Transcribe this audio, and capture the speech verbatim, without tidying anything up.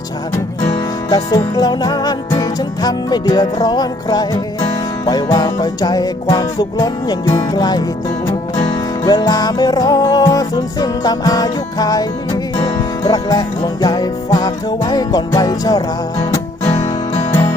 ฉัน แต่สุขเหล่านั้นที่ฉันทำไม่เดือดร้อนใคร ปล่อยวางปล่อยใจความสุขล้นยังอยู่ใกล้ตัว เวลาไม่รอสูญสิ้นตามอายุไข รักและห่วงใยฝากเธอไว้ก่อนวัยชรา